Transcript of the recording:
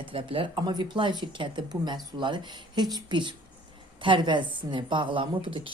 Gətirə bilər. Amma Viplay şirkəti bu məhsulları heç bir tərvəzini bağlamır. Bu da.